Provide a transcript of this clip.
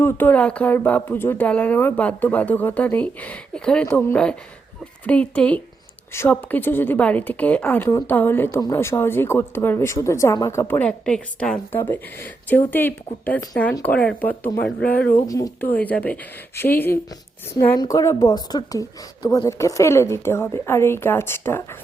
জুতো রাখার বা পুজোর ডালা নেওয়ার বাধ্যবাধকতা নেই। এখানে তোমরা ফ্রিতেই সব কিছু যদি বাড়ি থেকে আনো তাহলে তোমরা সহজেই করতে পারবে। শুধু জামা কাপড় একটা এক্সট্রা আনতে হবে। যেহেতু এই পুকুরটা স্নান করার পর তোমরা রোগ মুক্ত হয়ে যাবে, সেই স্নান করা বস্ত্রটি তোমাদেরকে ফেলে দিতে হবে। আর এই গাছটা।